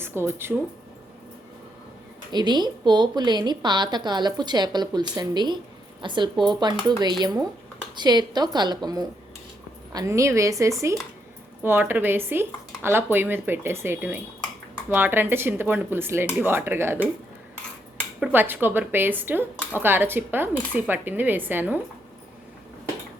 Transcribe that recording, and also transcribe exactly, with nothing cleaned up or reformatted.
చేసుకోవచ్చు. ఇది పోపు లేని పాతకాలపు చేపల పులుసు అండి. అసలు పోపు అంటూ వెయ్యము, చేత్తో కలపము. అన్నీ వేసేసి వాటర్ వేసి అలా పొయ్యి మీద పెట్టేసేయటమే. వాటర్ అంటే చింతపండు పులుసులేండి, వాటర్ కాదు. ఇప్పుడు పచ్చి కొబ్బరి పేస్ట్ ఒక అరచిప్ప మిక్సీ పట్టింది వేసాను.